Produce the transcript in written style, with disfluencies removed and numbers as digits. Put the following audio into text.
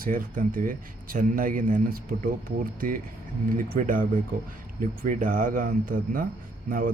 ಸೇರ್ಸ್ಕೊತೀವಿ. ಚೆನ್ನಾಗಿ ನೆನೆಸ್ಬಿಟ್ಟು ಪೂರ್ತಿ ಲಿಕ್ವಿಡ್ ಆಗಬೇಕು. ಲಿಕ್ವಿಡ್ ಆಗೋ ಅಂಥದ್ದನ್ನ ನಾವು.